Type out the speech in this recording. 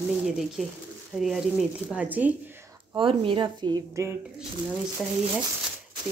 ये देखिए हरी हरी मेथी भाजी और मेरा फेवरेट शिमला मिर्च तो ही है।